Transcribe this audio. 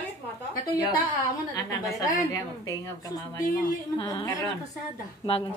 Katong yuta mo na Ana na sa bayaran. diha magtingob ka mama mo. Dili man to Karon. Kasada. Mag.